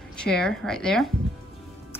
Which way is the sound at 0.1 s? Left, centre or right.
Centre.